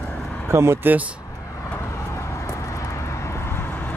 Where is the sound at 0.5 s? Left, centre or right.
Right.